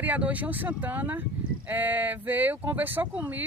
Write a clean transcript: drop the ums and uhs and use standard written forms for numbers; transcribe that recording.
Vereador João Santana veio, conversou comigo.